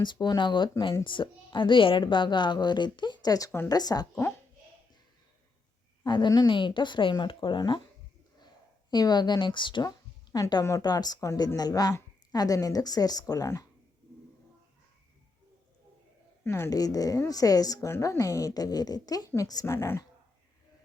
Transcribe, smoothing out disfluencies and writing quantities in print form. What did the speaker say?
Spoon ಆಗೋದು ಮೆಣಸು, ಅದು ಎರಡು ಭಾಗ ಆಗೋ ರೀತಿ ಚಚ್ಕೊಂಡ್ರೆ ಸಾಕು. ಅದನ್ನು ನೀಟಾಗಿ ಫ್ರೈ ಮಾಡ್ಕೊಳ್ಳೋಣ. ಇವಾಗ ನೆಕ್ಸ್ಟು ನಾನು ಟೊಮೊಟೊ ಆಡಿಸ್ಕೊಂಡಿದ್ನಲ್ವ, ಅದನ್ನು ಇದಕ್ಕೆ ಸೇರಿಸ್ಕೊಳ್ಳೋಣ. ನೋಡಿ, ಇದನ್ನು ಸೇರಿಸ್ಕೊಂಡು ನೀಟಾಗಿ ಈ ರೀತಿ ಮಿಕ್ಸ್ ಮಾಡೋಣ.